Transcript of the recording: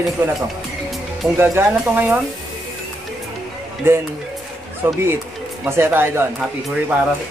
Ko na to. Kung gagana to ngayon, then so be it. Masaya tayo doon. Happy hooray para.